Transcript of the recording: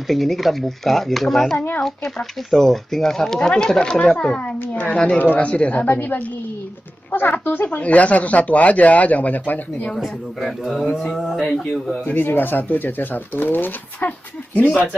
Ini kita buka gitu kan. Kemasannya oke, praktis. Tuh, tinggal satu-satu sedap-sedap tuh. Nah, nih gua kasih deh satu. Bagi-bagi. Kok satu sih paling? Ya satu-satu aja, jangan banyak-banyak nih gua kasih lu. Keren banget sih. Thank you banget. Ini juga satu, Cece satu. Ini baca.